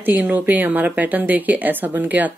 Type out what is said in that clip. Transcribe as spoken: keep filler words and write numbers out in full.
तीन रो पे हमारा पैटर्न देखिए ऐसा बन के आता।